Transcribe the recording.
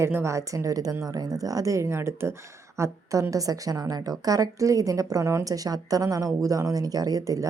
ആയിരുന്നു വാച്ചിന്റെ ഒരിതെന്ന് പറയുന്നത്. അത് കഴിഞ്ഞ് അടുത്ത് അത്തറിന്റെ സെക്ഷനാണ് കേട്ടോ. കറക്റ്റ്ലി ഇതിന്റെ പ്രൊനൗൺസിയേഷൻ അത്തറെന്നാണോ ഊതാണോ എന്ന് എനിക്കറിയത്തില്ല.